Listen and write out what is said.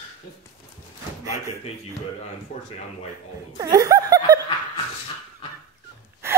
Micah, thank you, but unfortunately I'm white all over.